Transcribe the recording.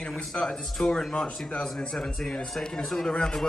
And we started this tour in March 2017, and it's taken us all around the world.